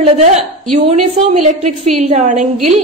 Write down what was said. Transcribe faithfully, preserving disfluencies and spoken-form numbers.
ഉള്ളത് uniform electric field ആണെങ്കിൽ.